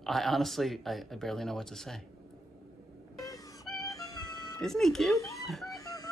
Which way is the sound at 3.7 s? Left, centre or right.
Centre.